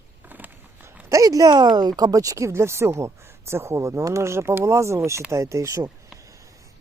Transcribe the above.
Та й для кабачків, для всього це холодно. Воно вже повилазило, считайте, і що?